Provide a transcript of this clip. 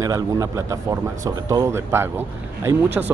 Alguna plataforma, sobre todo de pago. Hay muchas.